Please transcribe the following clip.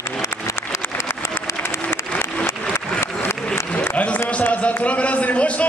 ありがとうございました。ザ・トラベラーズにもう一度。